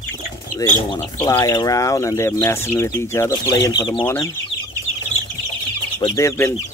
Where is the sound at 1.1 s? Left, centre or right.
Centre.